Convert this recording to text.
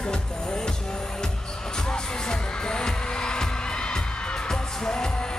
That's why.